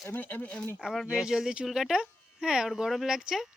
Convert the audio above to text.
এমনি এমনি এমনি। আমার মেয়ের জলদি চুল কাটো। হ্যাঁ, ওর গরম লাগছে।